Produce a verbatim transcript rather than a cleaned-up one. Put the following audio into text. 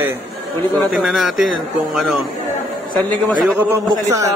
So, Huli ko na to. tingnan natin kung ano. San linggo masakit ulo Ayoko pang ko sa buksan.